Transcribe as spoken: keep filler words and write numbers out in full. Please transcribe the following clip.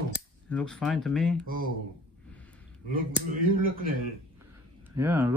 It looks fine to me. Oh, look, you looking at it. Yeah.